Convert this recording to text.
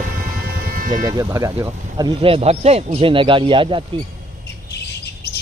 ये लेके भगा देखो, अब इसे भगते उसे में गाड़ी आ जाती।